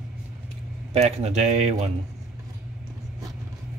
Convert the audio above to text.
Back in the day when